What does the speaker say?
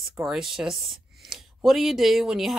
Gracious. What do you do when you